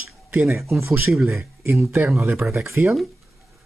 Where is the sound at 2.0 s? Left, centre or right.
Right.